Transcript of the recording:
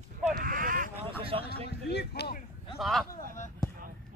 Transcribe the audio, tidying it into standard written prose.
Sæsonens længste løb.